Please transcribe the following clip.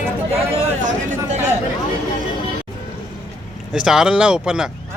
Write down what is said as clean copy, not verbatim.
ಎಷ್ಟು ಆರಲ್ಲ ಓಪನ್ನ?